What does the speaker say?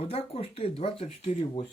Вода коштує 24,8.